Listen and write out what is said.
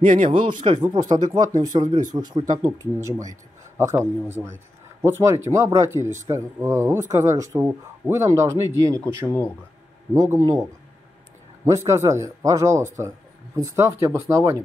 Не, вы лучше скажите, вы просто адекватные, вы все разберетесь, вы хоть на кнопки не нажимаете, охрану не вызываете. Вот смотрите, мы обратились, вы сказали, что вы нам должны денег очень много, много-много. Мы сказали, пожалуйста, представьте обоснование.